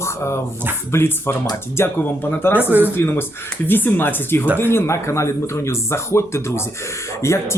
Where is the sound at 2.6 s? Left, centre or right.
Right.